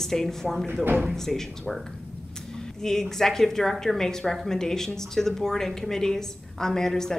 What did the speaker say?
Stay informed of the organization's work. The executive director makes recommendations to the board and committees on matters that